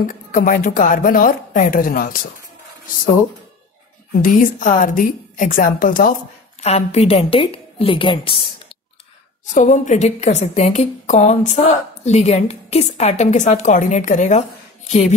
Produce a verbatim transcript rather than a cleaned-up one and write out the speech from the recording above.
Combine through carbon और nitrogen also. So these are the examples of ambidentate ligands. So अब हम predict कर सकते हैं कि कौन सा लिगेंड किस एटम के साथ कोऑर्डिनेट करेगा, ये भी।